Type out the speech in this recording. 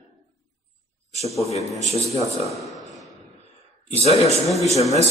Przepowiednia się zgadza. Izajasz mówi, że